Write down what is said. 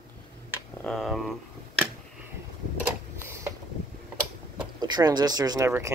The transistors never came.